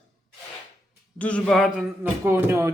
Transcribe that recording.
Дуже багато навколо нього.